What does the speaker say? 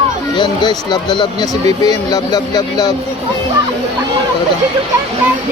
Yan guys, love na love niya si BBM. Love, love, love, love. Talaga.